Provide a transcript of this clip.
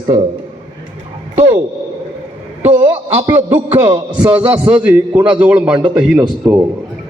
तो आपलं दुःख सहजासहजी कोणाजवळ मांडतही नसतो.